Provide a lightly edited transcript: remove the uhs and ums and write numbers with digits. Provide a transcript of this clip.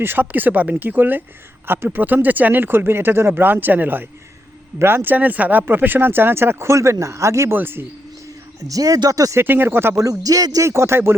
সব কিছু পাবেন। কি করলে? আপনি প্রথম যে চ্যানেল খুলবেন এটা যেন ব্র্যান্ড চ্যানেল হয়। ব্র্যান্ড চ্যানেল ছাড়া, প্রফেশনাল চ্যানেল ছাড়া খুলবেন না, আগেই বলছি। যে যত সেটিংয়ের কথা বলুক, যে যেই কথাই বলুক।